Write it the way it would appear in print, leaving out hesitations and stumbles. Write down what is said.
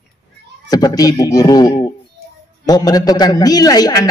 Seperti ibu guru mau menentukan nilai anak.